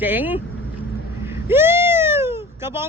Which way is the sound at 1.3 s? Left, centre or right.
Centre.